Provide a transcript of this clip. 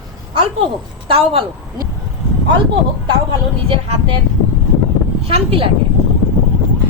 অল্প হোক তাও ভালো, অল্প হোক তাও ভালো, নিজের হাতের শান্তি লাগে।